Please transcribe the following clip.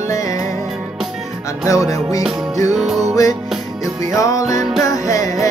I know that we can do it if we all lend a hand.